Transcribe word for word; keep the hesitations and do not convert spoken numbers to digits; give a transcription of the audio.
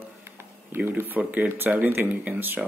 YouTube for kids, everything you can install.